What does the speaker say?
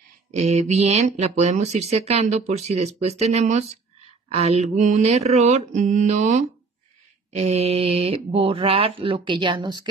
Bien, la podemos ir secando por si después tenemos algún error, no borrar lo que ya nos quedó.